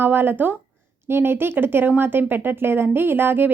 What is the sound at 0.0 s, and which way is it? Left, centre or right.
Speech, right.